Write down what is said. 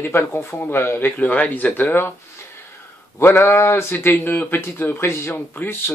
N'allez pas le confondre avec le réalisateur. Voilà, c'était une petite précision de plus.